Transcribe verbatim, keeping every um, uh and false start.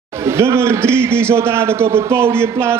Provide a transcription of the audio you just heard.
Nummer drie die zo dadelijk op het podium plaats.